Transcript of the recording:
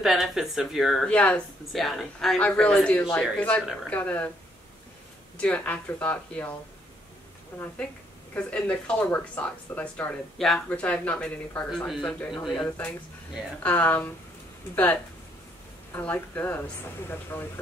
Benefits of your Yes. insanity. I really do like, because I've got to do an afterthought heel. And I think, because in the colorwork socks that I started, yeah, which I have not made any progress on because I'm doing all the other things. Yeah. But I like this. I think that's really pretty.